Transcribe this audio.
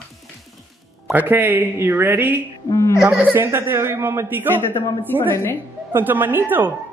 Okay, you ready? Vamos, siéntate un momentico. Siéntate un momentico, nene. Con tu manito.